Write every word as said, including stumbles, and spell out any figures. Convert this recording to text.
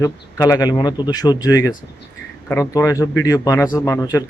এসব গালাগালি মনে হয় তোদের সহ্য হয়ে গেছে, কারণ তোরা এসব ভিডিও বানাচ্ছিস মানুষের।